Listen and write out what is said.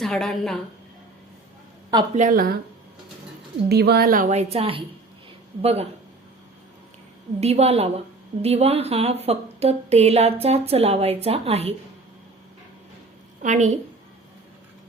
झाडांना आपल्याला दिवा लावायचा आहे. बघा, दिवा लावा. दिवा हा फक्त तेलाचाच लावायचा आहे आणि.